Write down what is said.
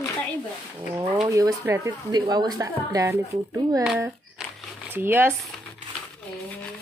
Oh, ya wis berarti dik wau wis tak ndani dua. Cios.